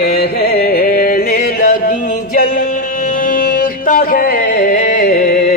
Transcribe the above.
कहने लगी जलता है।